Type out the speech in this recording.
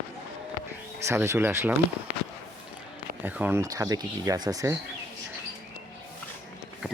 ছাদে চলে আসলাম। এখন ছাদে কী কী গাছ আছে।